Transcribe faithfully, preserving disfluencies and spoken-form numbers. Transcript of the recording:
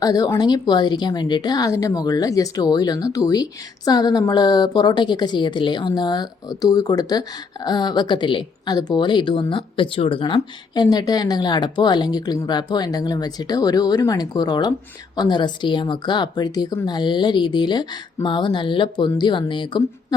അത് ഉണങ്ങിപ്പോവാതിരിക്കാൻ വേണ്ടിയിട്ട് അതിന്റെ മുകളിൽ ജസ്റ്റ് ഓയിലൊന്ന് തൂവി, സാധാ നമ്മൾ പൊറോട്ടയ്ക്കൊക്കെ ചെയ്യത്തില്ലേ, ഒന്ന് തൂവി കൊടുത്ത് വെക്കത്തില്ലേ, അതുപോലെ ഇതും ഒന്ന് വെച്ച് കൊടുക്കണം. എന്നിട്ട് എന്തെങ്കിലും അടപ്പോ അല്ലെങ്കിൽ ക്ലിംഗ് റാപ്പോ എന്തെങ്കിലും വെച്ചിട്ട് ഒരു ഒരു മണിക്കൂറോളം ഒന്ന് റെസ്റ്റ് ചെയ്യാൻ വെക്കുക. അപ്പോഴത്തേക്കും നല്ല രീതിയിൽ മാവ് നല്ല പൊന്തി വന്നേക്കും.